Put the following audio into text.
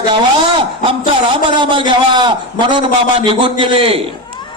गावा, आमचा राम राम घ्यावा, म्हणून मामा निघून गेले.